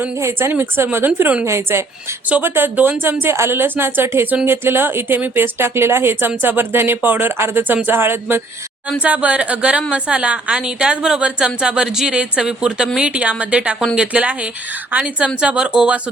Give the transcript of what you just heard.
घ्यायचं आणि मिक्सरमधून फिरवून घ्यायचं आहे. सोबतच 2 चमचे आलं लसणाचं ठेचून घेतलेलं इथे मी पेस्ट टाकलेलं आहे. चमचाभर धने पावडर, अर्धा चमचा हळद, चमचाभर गरम मसाला आणि त्याचबरोबर चमचाभर जिरे, चवीपुरतं मीठ यामध्ये टाकून घेतलेलं आहे आणि चमचाभर ओवा.